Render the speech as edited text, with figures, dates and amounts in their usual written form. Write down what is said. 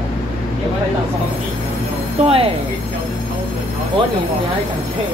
对。我问你，你还想去？